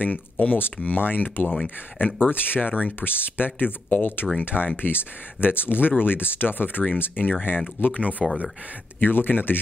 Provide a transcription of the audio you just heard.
Almost mind-blowing, an earth-shattering, perspective-altering timepiece that's literally the stuff of dreams in your hand. Look no farther. You're looking at the